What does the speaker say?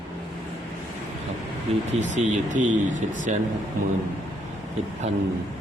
ครับ BTC อยู่ที่ 767,000